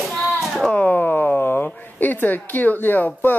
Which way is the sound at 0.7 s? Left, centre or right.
Left.